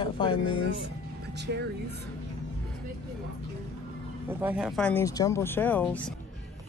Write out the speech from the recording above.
Can't find these cherries. If I can't find these jumbo shells.